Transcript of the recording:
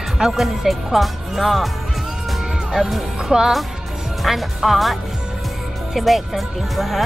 I'm going to say craft and art. Crafts and arts to make something for her.